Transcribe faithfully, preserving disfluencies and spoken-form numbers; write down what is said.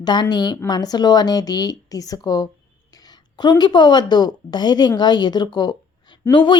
దాన్ని మనసులో అనేది తీసుకో. కృంగిపోవద్దు, ధైర్యంగా ఎదుర్కో. నువ్వు.